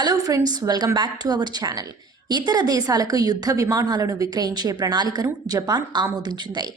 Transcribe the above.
Hello friends, welcome back to our channel. ఇతర దేశాలకు యుద్ధ విమానాలను విక్రయించే ప్రణాళికను జపాన్ ఆమోదించింది.